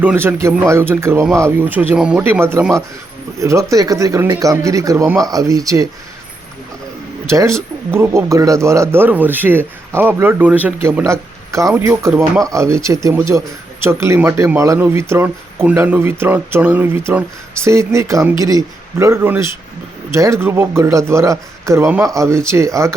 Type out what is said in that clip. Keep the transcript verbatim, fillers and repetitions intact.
Donation કેમ્પનું આયોજન કરવામાં આવ્યું છે, જેમાં મોટી માત્રામાં રક્ત એકત્રીકરણની કામગીરી કરવામાં આવી છે. Giants group of Gadhada દ્વારા દર વર્ષે આવા બ્લડ ડોનેશન કેમ્પના કાર્યો કરવામાં આવે છે. તેમજ ચકલી માટે માળાનું વિતરણ, કુંડાનું વિતરણ, ચણનું વિતરણ સહિતની કામગીરી blood donation Giants group of Gadhada દ્વારા કરવામાં આવે છે. આ.